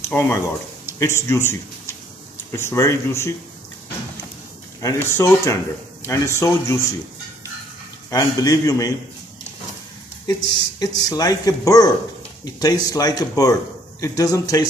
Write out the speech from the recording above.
Oh my God, it's juicy. It's very juicy and it's so tender and it's so juicy. And believe you me, it's like a bird. It tastes like a bird. It doesn't taste.